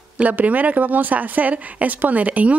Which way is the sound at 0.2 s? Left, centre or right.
Right.